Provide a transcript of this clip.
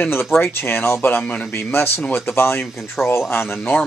Into the bright channel, but I'm going to be messing with the volume control on the normal.